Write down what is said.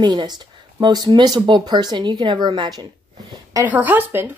Meanest, most miserable person you can ever imagine. And her husband